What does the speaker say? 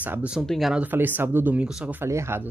Sábado. Se eu não tô enganado, eu falei sábado ou domingo, só que eu falei errado.